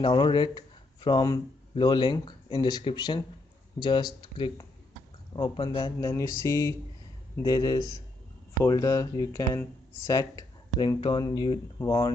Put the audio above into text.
Download it from below link in description. Just click open that, then you see there is folder. You can set ringtone you want.